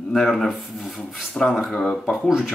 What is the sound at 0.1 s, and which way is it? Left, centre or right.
Speech, centre.